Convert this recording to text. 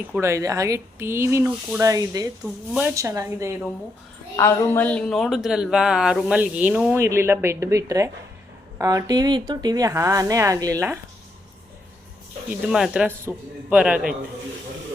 ಕೂಡ ಇದೆ, ಹಾಗೆ ಟಿವಿನೂ ಕೂಡ ಇದೆ. ತುಂಬ ಚೆನ್ನಾಗಿದೆ ಈ ರೂಮು. ಆ ರೂಮಲ್ಲಿ ನೀವು ನೋಡಿದ್ರಲ್ವಾ, ಆ ರೂಮಲ್ಲಿ ಏನೂ ಇರಲಿಲ್ಲ ಬೆಡ್ ಬಿಟ್ಟರೆ. ಟಿವಿ ಇತ್ತು, ಟಿವಿ ಆನೇ ಆಗಲಿಲ್ಲ. ಇದು ಮಾತ್ರ ಸೂಪರಾಗೈತೆ.